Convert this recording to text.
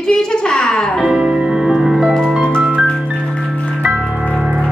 豬出場。